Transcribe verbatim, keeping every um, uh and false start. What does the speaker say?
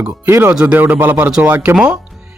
ఈరోజు దేవుడు బలపరచు వాక్యము.